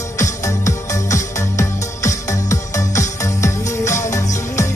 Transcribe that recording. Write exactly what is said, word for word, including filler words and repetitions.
依然记。